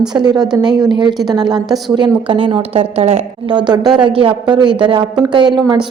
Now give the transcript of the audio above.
ಮನ್ಸಲ್ಲಿರೋದನ್ನೇ ಇವ್ನು ಹೇಳ್ತಿದ್ದಾನಲ್ಲ ಅಂತ ಸೂರ್ಯನ ಮುಖನೇ ನೋಡ್ತಾ ಇರ್ತಾಳೆ. ಅಲ್ಲೋ ದೊಡ್ಡವರಾಗಿ ಅಪ್ಪರು ಇದ್ದಾರೆ, ಅಪ್ಪನ ಕೈಯಲ್ಲೂ.